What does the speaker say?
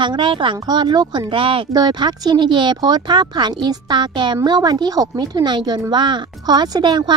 รั้งแรกหลังคลอดลูกคนแรก โดยพัคชินฮเยโพสต์ภาพผ่านอินสตาแกรมเมื่อวันที่ 6 มิถุนายนว่า ขอแสดงความ